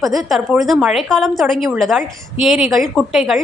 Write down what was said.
தற்பொழுது மழைக்காலம் தொடங்கியுள்ளதால் ஏரிகள், குட்டைகள்.